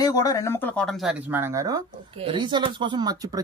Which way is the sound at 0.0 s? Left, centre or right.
Centre.